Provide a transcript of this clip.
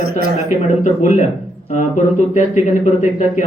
आता डाके मॅडम तर बोलल्या, परंतु त्याच ठिकाणी परत एकदा की.